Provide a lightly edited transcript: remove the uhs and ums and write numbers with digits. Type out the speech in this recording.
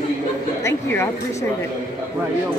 Thank you. I appreciate it. Right, yo.